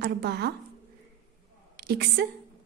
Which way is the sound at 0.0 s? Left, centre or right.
Right.